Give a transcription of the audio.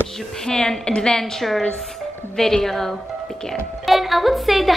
Japan adventures video begin. And I would say the